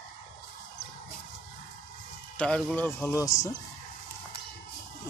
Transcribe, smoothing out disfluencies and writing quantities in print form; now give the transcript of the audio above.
টায়ারগুলো ভালো আছে।